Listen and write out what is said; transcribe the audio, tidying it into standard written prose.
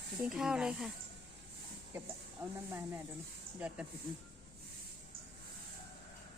กินข้าวเลยค่ะ เก็บเอาน้ำมาให้แม่ดูนะยอดกระถิ่น